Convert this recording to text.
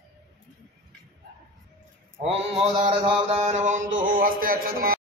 ओम मोदार सावधान भवन्तु। हस्ते अक्षतमा।